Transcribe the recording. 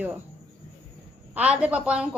જો આ તે પપ્પાનું.